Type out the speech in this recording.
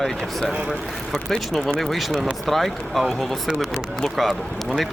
І все. Фактично вони вийшли на страйк, а оголосили про блокаду. Вони